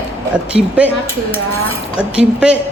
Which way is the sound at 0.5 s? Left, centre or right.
Centre.